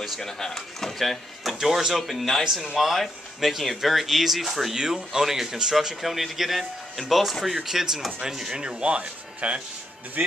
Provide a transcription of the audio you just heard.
Is going to have, okay? The doors open nice and wide, making it very easy for you owning a construction company to get in, and both for your kids and your wife, okay? The